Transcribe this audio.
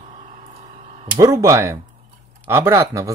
Вырубаем. Обратно.